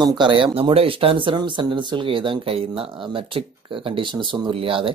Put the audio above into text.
നമുക്കറിയാം, നമ്മുടെ ഇഷ്ടാനുസരണം സെന്റൻസുകൾ എഴുതാൻ കഴിയുന്ന മെട്രിക് കണ്ടീഷൻസ് ഒന്നും ഇല്ലാതെ.